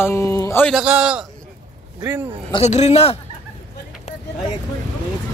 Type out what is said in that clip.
Oy, naka green na.